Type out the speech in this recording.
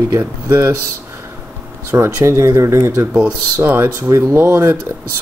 We get this. So we're not changing anything, we're doing it to both sides. So we ln it.